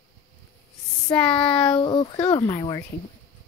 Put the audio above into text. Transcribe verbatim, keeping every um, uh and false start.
So, who am I working with?